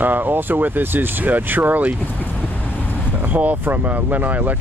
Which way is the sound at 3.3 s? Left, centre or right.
Right.